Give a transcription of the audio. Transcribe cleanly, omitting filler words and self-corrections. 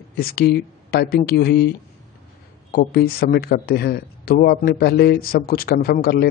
इसकी टाइपिंग की हुई कॉपी सबमिट करते हैं। तो वो आपने पहले सब कुछ कंफर्म कर लेना।